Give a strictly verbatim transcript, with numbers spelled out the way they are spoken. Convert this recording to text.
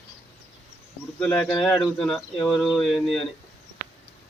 గుర్తు లేకనే అడుగుతున్నా ఎవరు ఏంది అని.